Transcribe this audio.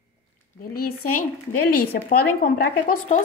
Delícia, hein? Delícia. Podem comprar que é gostoso.